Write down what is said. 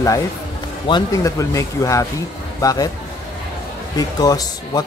Life. One thing that will make you happy. Bakit? Because what